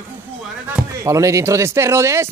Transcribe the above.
Pallone dentro d'esterno destro.